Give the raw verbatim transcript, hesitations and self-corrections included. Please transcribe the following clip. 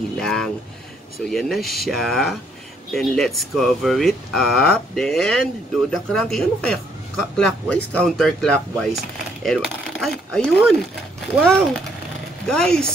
Lang. So, yan na siya. Then, let's cover it up. Then, do the cranking. Ano kaya? Clockwise? Counterclockwise. And, ay, ayun! Wow! Guys!